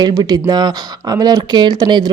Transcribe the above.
ಹೇಳ್ಬಿಟ್ಟಿದ್ನಾ. ಆಮೇಲೆ ಅವ್ರು ಕೇಳ್ತಾನೆ ಇದ್ರು.